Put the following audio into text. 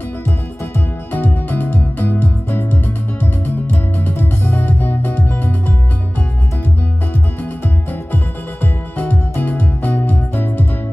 (no speech)